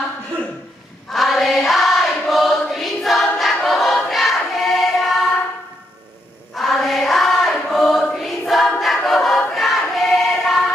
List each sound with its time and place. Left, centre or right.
1.1 s choir: centre
6.5 s choir: centre